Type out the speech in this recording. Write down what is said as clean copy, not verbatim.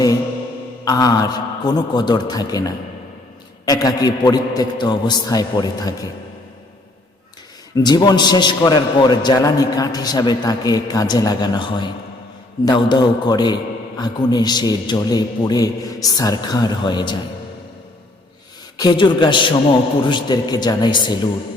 আর কোনো কদর থাকে না, একাকী পরিত্যক্ত অবস্থায় পড়ে থাকে। জীবন শেষ করার পর জ্বালানি কাঠ হিসাবে তাকে কাজে লাগানো হয়। দাউ দাউ করে আগুনে সে জ্বলে পুড়ে ছারখার হয়ে যায়। খেজুর গাছ সম পুরুষদেরকে জানাই সেলুট।